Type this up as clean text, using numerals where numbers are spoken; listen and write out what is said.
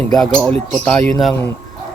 Gagawa ulit po tayo ng